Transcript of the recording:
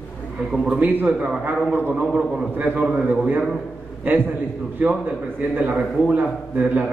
El compromiso de trabajar hombro con hombro con los tres órdenes de gobierno, esa es la instrucción del presidente de la República.